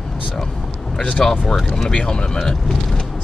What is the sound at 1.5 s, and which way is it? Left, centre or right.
Speech, centre.